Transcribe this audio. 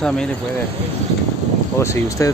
Mire, puede. O si usted